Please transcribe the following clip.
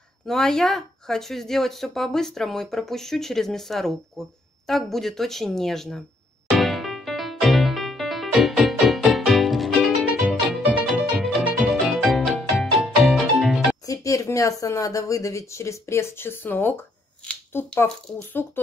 Ну а я хочу сделать все по-быстрому и пропущу через мясорубку. Так будет очень нежно. Теперь в мясо надо выдавить через пресс чеснок. Тут по вкусу, кто